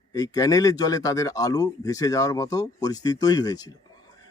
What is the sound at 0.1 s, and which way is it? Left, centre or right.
Speech, centre.